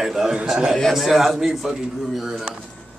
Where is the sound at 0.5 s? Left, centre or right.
Centre.